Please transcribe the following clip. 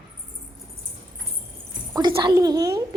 कुठे चालली हे?